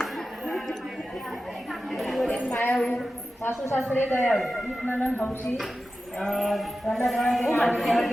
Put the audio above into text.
वडील मायाळू, सासू सासरे दयाळू, एक नणंद हौशी, त्यांना.